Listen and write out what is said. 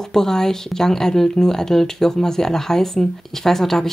Buchbereich, Young Adult, New Adult, wie auch immer sie alle heißen. Ich weiß noch, da habe ich